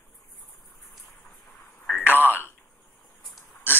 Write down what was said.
Doll.